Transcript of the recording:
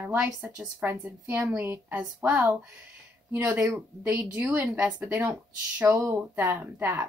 Life, such as friends and family as well. You know, they do invest, but they don't show them that.